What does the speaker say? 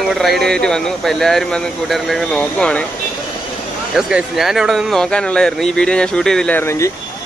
കൂടെ റൈഡ് ചെയ്തിട്ട് വന്നു. അപ്പോൾ എല്ലാവരും വന്ന് കൂട്ടുകാരെല്ലാം നോക്കുവാണ്. യെസ് ഗൈസ്, ഞാനിവിടെ നിന്ന് നോക്കാനുള്ളതായിരുന്നു. ഈ വീഡിയോ ഞാൻ ഷൂട്ട് ചെയ്തില്ലായിരുന്നെങ്കിൽ.